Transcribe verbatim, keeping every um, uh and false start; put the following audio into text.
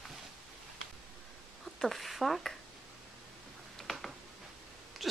What the fuck?